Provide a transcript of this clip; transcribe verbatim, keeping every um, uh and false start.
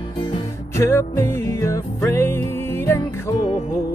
Kept me afraid and cold.